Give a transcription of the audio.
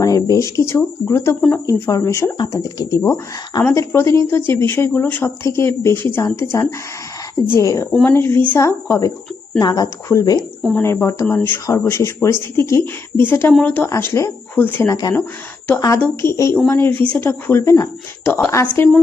ওমানের বেশ কিছু গুরুত্বপূর্ণ ইনফরমেশন আপনাদেরকে দিব। আমাদের প্রতিনিয়ত যে বিষয়গুলো সব থেকে বেশি জানতে চান যে ওমানের ভিসা কবে নাগাদ খুলবে, ওমানের বর্তমান সর্বশেষ পরিস্থিতি কি, ভিসাটা মূলত আসলে খুলছে না কেন, তো আদৌ কি এই ওমানের ভিসাটা খুলবে না? তো আজকের মূল